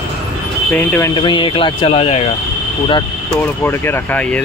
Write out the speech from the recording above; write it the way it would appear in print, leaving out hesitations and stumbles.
Paint went में ही 1 लाख चला जाएगा, पूरा तोड़ फोड़ के रखा है। ये।